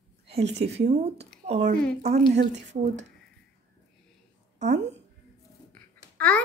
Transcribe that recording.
Healthy food or unhealthy food?